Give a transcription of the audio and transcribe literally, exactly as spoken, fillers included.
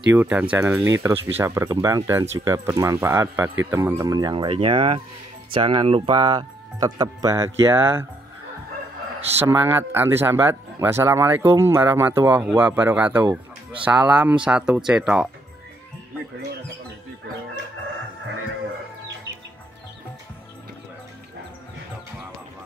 Video dan channel ini terus bisa berkembang dan juga bermanfaat bagi teman-teman yang lainnya. Jangan lupa tetap bahagia, semangat anti sambat. Wassalamualaikum warahmatullahi wabarakatuh. Salam satu cetok.